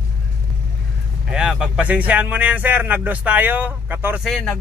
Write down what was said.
Ayan, pagpasensyaan mo na yan, sir. Nagdos tayo. 14, nag